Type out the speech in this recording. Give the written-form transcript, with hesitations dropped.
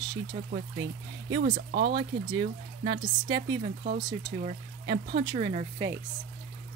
She took with me. It was all I could do not to step even closer to her and punch her in her face.